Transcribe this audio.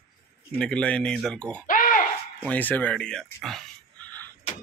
निकला ही नहीं इधर को, वहीं से बैठ गया।